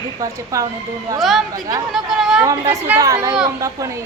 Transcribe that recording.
दुपारचे 1:45 वाजले बघा. ओमडा सुद्धा आलाय, ओमडा पण.